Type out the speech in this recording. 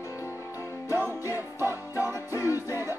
Don't get fucked on a Tuesday.